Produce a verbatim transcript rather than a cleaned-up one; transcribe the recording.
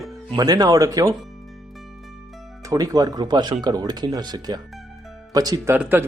મને ના ઓળખ્યો? થોડીક વાર કૃપાશંકર ઓળખી ના શક્યા. પછી તરત જ.